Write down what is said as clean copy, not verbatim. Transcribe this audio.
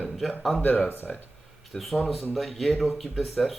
Önce andererseits. İşte sonrasında jedoch gibt es.